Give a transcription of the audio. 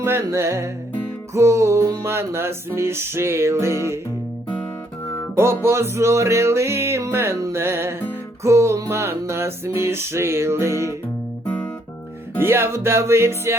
Мене, кума насмішили, опозорили мене, кума насмішили. Я вдавився.